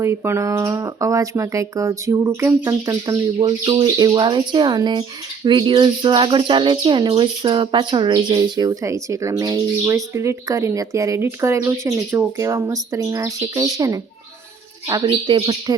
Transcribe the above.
પણ અવાજમાં કંઈક જીવડું કેમ તમ તમ તમ બોલતું હોય એવું આવે છે અને વિડીયોઝ આગળ ચાલે છે અને વોઇસ પાછળ રહી જાય છે એવું થાય છે. એટલે મેં એ વોઇસ ડિલીટ કરીને અત્યારે એડિટ કરેલું છે ને જો કેવા મસ્ત રીંગણા શેકાય છે ને આવી રીતે ભઠ્ઠે.